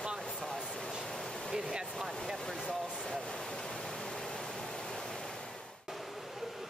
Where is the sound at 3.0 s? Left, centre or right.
Centre.